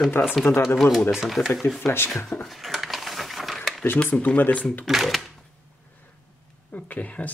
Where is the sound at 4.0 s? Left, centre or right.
Left.